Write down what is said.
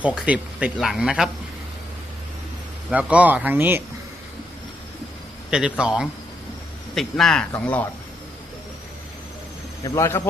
60 ติดหลังนะครับ แล้วก็ทางนี้ 72 ติดหน้า 2 หลอด เรียบร้อยครับผม